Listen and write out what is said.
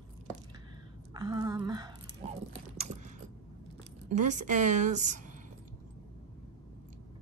This is